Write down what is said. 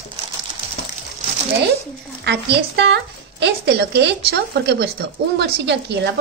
¿Veis? Aquí está. Este lo que he hecho, porque he puesto un bolsillo aquí en la